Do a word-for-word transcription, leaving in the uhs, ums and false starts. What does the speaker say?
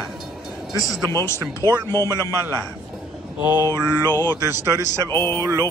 This is the most important moment of my life. Oh, Lord, there's thirty-seven. Oh, Lord.